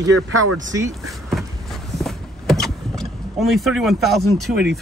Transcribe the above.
Here, powered seat. Only 31,283.